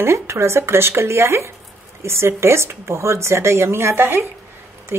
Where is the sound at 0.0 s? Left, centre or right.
Right.